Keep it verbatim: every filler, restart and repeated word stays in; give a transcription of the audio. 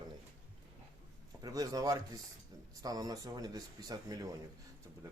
Приблизна вартість станом на сьогодні десь п'ятдесят мільйонів. Це буде.